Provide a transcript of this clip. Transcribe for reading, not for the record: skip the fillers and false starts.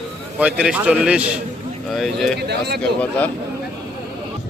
35-40। এই যে আজকের বাজার।